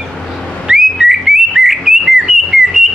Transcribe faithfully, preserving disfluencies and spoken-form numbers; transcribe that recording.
(no speech)